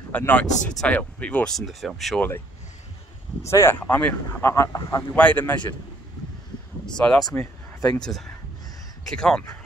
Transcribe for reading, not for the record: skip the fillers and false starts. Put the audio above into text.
A Knight's Tale. But you've all seen the film, surely. So yeah, I'm weighed and measured. So that's going to be a thing to kick on.